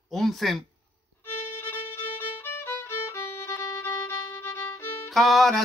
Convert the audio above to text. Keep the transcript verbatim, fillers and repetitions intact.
温泉。体。